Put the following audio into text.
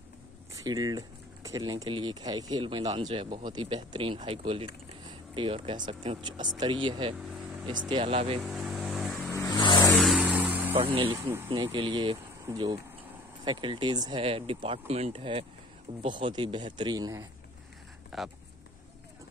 Field खेलने के लिए है, खेल मैदान जो है बहुत ही बेहतरीन, हाई क्वालिटी और कह सकते हैं उच्च स्तरीय है। इसके अलावे पढ़ने लिखने के लिए जो फैकल्टीज़ है, डिपार्टमेंट है, बहुत ही बेहतरीन है। आप।